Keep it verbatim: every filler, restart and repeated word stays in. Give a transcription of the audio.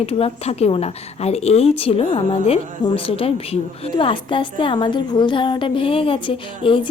Network থাকেও না। আর এই ছিল আমাদের হোমস্টেটার ভিউ। কিন্তু আস্তে আস্তে আমাদের ভুল ধারণাটা ভেঙে গেছে। এই যে।